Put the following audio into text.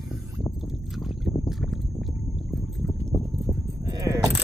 There.